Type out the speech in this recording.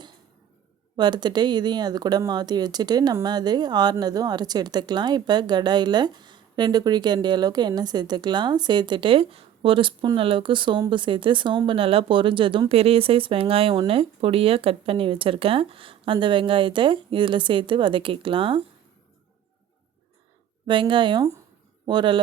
வறுத்துட்டு இதையும் அது கூட மாற்றி வச்சுட்டு நம்ம அது ஆறுனதும் அரைச்சி எடுத்துக்கலாம். இப்போ கடாயில் 2 குழிக்கரண்டி அளவுக்கு எண்ணெய் சேர்த்துக்கலாம். சேர்த்துட்டு ஒரு ஸ்பூன் அளவுக்கு சோம்பு சேர்த்து சோம்பு நல்லா பொரிஞ்சதும் பெரிய சைஸ் வெங்காயம் ஒன்று பொடியாக கட் பண்ணி வச்சுருக்கேன். அந்த வெங்காயத்தை இதில் சேர்த்து வதக்கிக்கலாம். வெங்காயம் ஓரளவு.